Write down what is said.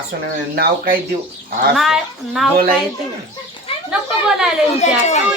असं नाही, नाव काय देऊ असं. नाही, नाव काय देऊ? नको बोलायला उद्या.